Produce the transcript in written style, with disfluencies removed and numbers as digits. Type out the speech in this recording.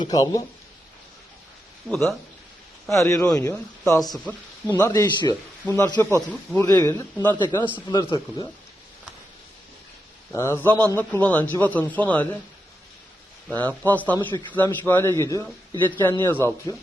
Kablo. Bu da her yere oynuyor. Daha sıfır. Bunlar değişiyor. Bunlar çöpe atılıp hurdaya verilip bunlar tekrar sıfırları takılıyor. Zamanla kullanılan civatanın son hali paslanmış ve küflenmiş bir hale geliyor. İletkenliği azaltıyor.